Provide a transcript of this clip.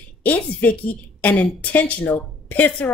Is Vicky an intentional pisser?